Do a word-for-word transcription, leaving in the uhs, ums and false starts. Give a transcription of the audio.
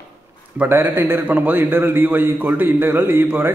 இப்போ டைரெக்டாக இன்டெகிரேட் பண்ணும்போது integral dy equal to integral e power.